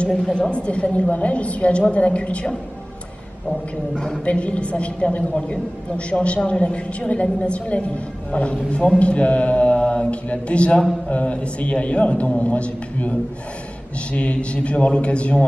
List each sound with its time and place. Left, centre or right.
0.3 s a man's voice: centre
3.9 s a man's voice: centre
14.1 s a man's voice: left